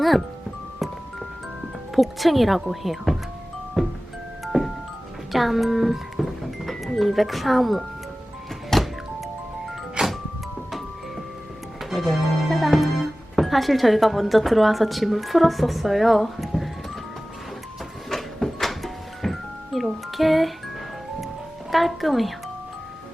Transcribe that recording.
복층이라고 해요. 짠! 203호. 짜잔. 짜잔! 사실 저희가 먼저 들어와서 짐을 풀었었어요. 이렇게 깔끔해요.